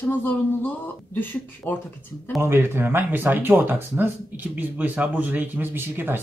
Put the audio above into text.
Yaşama zorunluluğu düşük ortak için değil mi? Onu belirteyim hemen. Mesela iki ortaksınız. Biz mesela Burcu ile ikimiz bir şirket açtık.